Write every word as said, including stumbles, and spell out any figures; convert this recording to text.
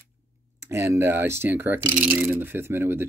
And uh, I stand corrected, we remain in the fifth minute with the